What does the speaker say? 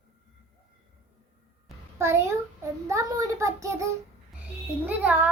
പറയൂ, എന്താ മോന് പറ്റിയത്? ഇന്ന്?